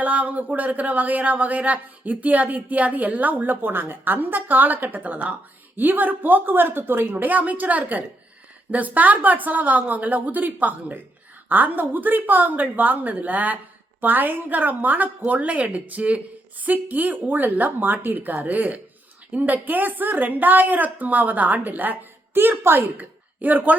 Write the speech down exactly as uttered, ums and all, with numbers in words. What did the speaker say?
அவங்க கூட இருக்கிற வகையரா வகையரா இத்தியாதி இத்தியாதி எல்லாம் உள்ள போனாங்க. அந்த காலகட்டத்துல தான் இவர் போக்குவரத்து துறையினுடைய அமைச்சரா இருக்காரு. இந்த ஸ்பேர் பார்ட்ஸ் எல்லாம் வாங்குவாங்கல்ல, உதிரி பாகங்கள், அந்த உதிரி பாகங்கள் வாங்கினதுல பயங்கரமான கொள்ளையடிச்சு சிக்கி ஊழல்ல மாட்டியிருக்காரு. இந்த கேஸ் ரெண்டாயிரத்மாவது ஆண்டுல தீர்ப்பாயிருக்கு. இவர் கொள்ளை.